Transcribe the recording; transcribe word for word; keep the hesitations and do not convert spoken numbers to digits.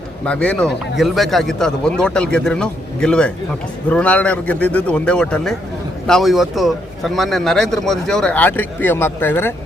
ನಾವೇನು ಗೆಲ್ಲಬೇಕಾಗಿತ್ತು, ಅದು ಒಂದು ಓಟಲ್ಲಿ ಗೆದ್ರೇನು ಗೆಲುವೆ. ಧ್ರುವನಾರಾಯಣ ಗೆದ್ದಿದ್ದು ಒಂದೇ ಓಟಲ್ಲಿ. ನಾವು ಇವತ್ತು ಸನ್ಮಾನ್ಯ ನರೇಂದ್ರ ಮೋದಿಜಿಯವರು hat trick P M ಆಗ್ತಾ ಇದ್ದಾರೆ.